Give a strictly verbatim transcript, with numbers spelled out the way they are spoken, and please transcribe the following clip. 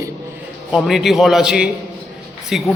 Community hall আছে, security.